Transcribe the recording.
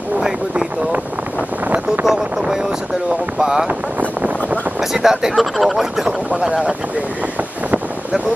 Buhay ko dito, natuto akong tumayo sa dalawa kong paa. Kasi dati lumpo ako, hindi ako makalakad, hindi. Natuto.